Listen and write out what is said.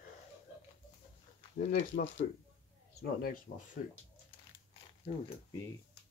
Is it next to my food? It's not next to my food. Where would it be?